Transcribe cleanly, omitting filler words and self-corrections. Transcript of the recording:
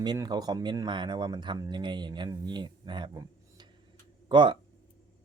เมนต์เขาคอมเมนต์มานะว่ามันทำยังไงอย่างนั้นอย่างนี้นะครับผม ก็